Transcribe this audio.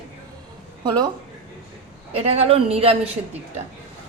হলো, এটা গেল নিরামিষের দিকটা।